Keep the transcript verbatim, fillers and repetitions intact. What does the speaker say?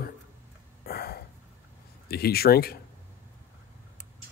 The heat shrink.